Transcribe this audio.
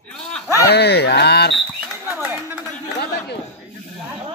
अरे यार।